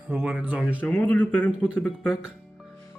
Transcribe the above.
Говорить зовнішнього модулю перемкнути backpack.